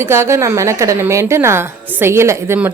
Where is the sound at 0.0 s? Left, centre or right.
Right.